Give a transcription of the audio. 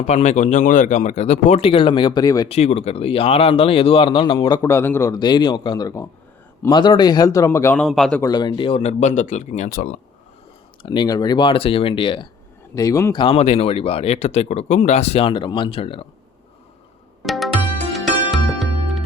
மனப்பான்மை கொஞ்சம் கூட இருக்காமல் இருக்கிறது. போட்டிகளில் மிகப்பெரிய வெற்றி கொடுக்கறது. யாராக இருந்தாலும் எதுவாக இருந்தாலும் நம்ம விடக்கூடாதுங்கிற ஒரு தைரியம் உட்காந்துருக்கும். மதருடைய ஹெல்த் ரொம்ப கவனமாக பார்த்துக்கொள்ள வேண்டிய ஒரு நிர்பந்தத்தில் இருக்கீங்கன்னு சொல்லலாம். நீங்கள் வழிபாடு செய்ய வேண்டிய தெய்வம் காமதேனு வழிபாடு ஏற்றத்தை கொடுக்கும். ராசியா நிறம் மஞ்சள் நிறம்.